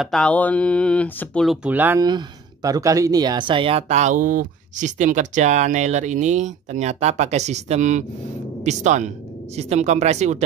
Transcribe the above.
Tahun 10 bulan baru kali ini ya saya tahu sistem kerja nailer ini ternyata pakai sistem piston. Sistem kompresi udara.